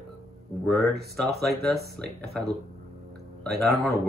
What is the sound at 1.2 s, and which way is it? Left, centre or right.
Speech, centre.